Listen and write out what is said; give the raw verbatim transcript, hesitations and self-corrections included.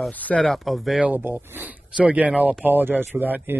setup available. So again, I'll apologize for that in.